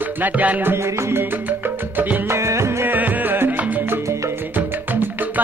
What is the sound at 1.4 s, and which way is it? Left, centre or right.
Music, right.